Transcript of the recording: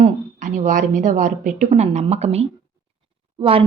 అని వారి మీద వారు పెట్టుకున్న నమ్మకమే వారిని.